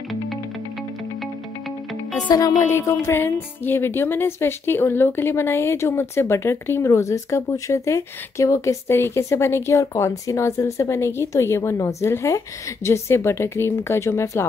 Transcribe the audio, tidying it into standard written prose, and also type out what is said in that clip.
अस्सलाम वालेकुम फ्रेंड्स, ये वीडियो मैंने स्पेशली उन लोगों के लिए बनाई है जो मुझसे butter cream roses का पूछ रहे थे कि वो किस तरीके से बनेगी और कौन सी नोज़ल से बनेगी। तो ये वो नोज़ल है जिससे बटर क्रीम का जो मैं फ्लावर